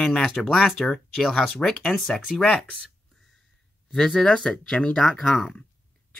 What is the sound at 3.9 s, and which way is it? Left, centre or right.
Speech, centre.